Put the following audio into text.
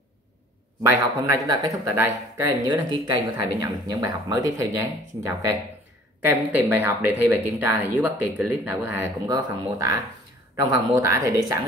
Bài học hôm nay chúng ta kết thúc tại đây. Các em nhớ đăng ký kênh của thầy để nhận được những bài học mới tiếp theo nhé. Xin chào các em. Các em muốn tìm bài học, đề thi, bài kiểm tra thì dưới bất kỳ clip nào của thầy cũng có phần mô tả. Trong phần mô tả thì để sẵn.